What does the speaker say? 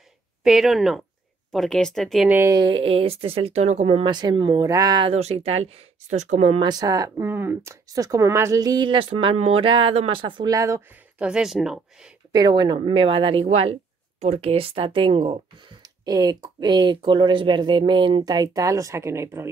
Pero no, porque este es el tono como más en morados y tal. Esto es como más lila, esto es más morado, más azulado. Entonces no. Pero bueno, me va a dar igual porque esta tengo colores verde menta y tal, o sea que no hay problema.